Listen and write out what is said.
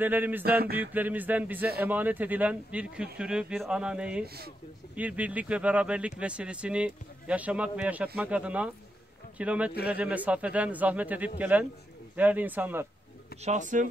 Dedelerimizden, büyüklerimizden bize emanet edilen bir kültürü, bir ananeyi, bir birlik ve beraberlik vesilesini yaşamak ve yaşatmak adına kilometrelerce mesafeden zahmet edip gelen değerli insanlar. Şahsım.